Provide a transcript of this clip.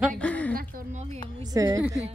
Sí.